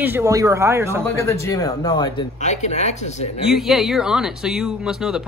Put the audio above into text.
Changed it while you were high or something. Don't look at the Gmail. No, I didn't. I can access it. Yeah, you're on it, so you must know the